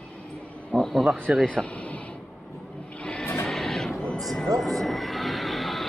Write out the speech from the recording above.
On va resserrer ça. C'est.